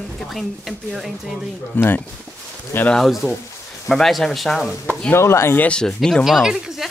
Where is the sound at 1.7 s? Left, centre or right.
Left.